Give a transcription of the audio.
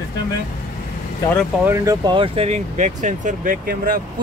System है, चारों power window, power steering, back sensor, back camera.